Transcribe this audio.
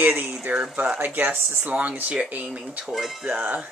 It either, but I guess as long as you're aiming toward the